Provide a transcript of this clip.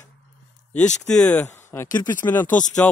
Эшикти кирпич менен тосуп жаап.